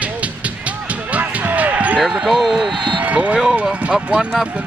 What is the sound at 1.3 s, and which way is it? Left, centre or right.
Basketball bounce, right.